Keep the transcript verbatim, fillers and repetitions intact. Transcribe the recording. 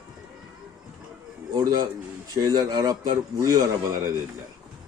Orada şeyler, Araplar vuruyor arabalara dediler.